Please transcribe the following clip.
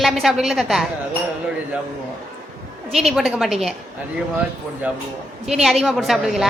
எல்லாமே சாப்பிடுவீங்களா தாத்தா? அதெல்லாம் நல்லபடியாக சாப்பிடுவோம். சீனி போட்டுக்க மாட்டீங்க? அதிகமாக போட்டு சாப்பிடுவோம். சீனி அதிகமாக போட்டு சாப்பிடுவீங்களா?